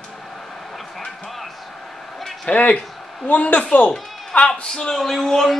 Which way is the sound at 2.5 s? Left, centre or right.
Left.